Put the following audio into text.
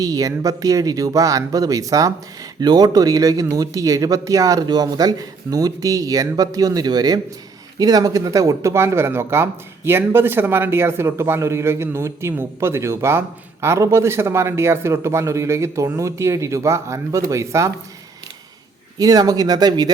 87 രൂപ 50 പൈസ. ലോട്ട് ഒരു കിലോയ്ക്ക് 176 രൂപ മുതൽ 181 രൂപ വരെ. ഇനി നമുക്ക് ഇന്നത്തെ ഒട്ടുപാലിന്റെ വില നോക്കാം. 80% DRC ഒട്ടുപാലിന് ഒരു കിലോയ്ക്ക് 130 രൂപ. 60% DRC ഒട്ടുപാലിന് ഒരു കിലോയ്ക്ക് 97 രൂപ 50 പൈസ. ഇനി നമുക്ക് ഇന്നത്തെ വിദേശ